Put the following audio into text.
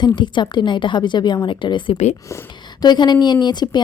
Authentic চাপটি না, এটা হাবিজাবি আমার একটা রেসিপি। তো এখানে নিয়ে নিয়েছি।